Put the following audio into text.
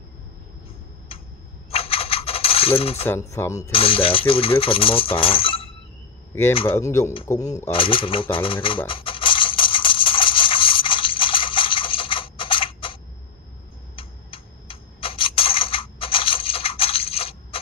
Link sản phẩm thì mình để ở phía bên dưới phần mô tả. Game và ứng dụng cũng ở dưới phần mô tả luôn nha các bạn.